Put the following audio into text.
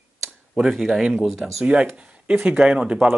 What if Higuain goes down? So you're like, if Higuain or Dybala